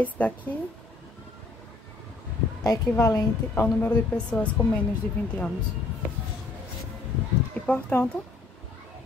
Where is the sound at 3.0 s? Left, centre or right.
Left.